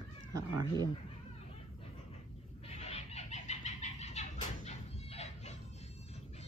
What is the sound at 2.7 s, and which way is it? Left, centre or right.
Bird, left.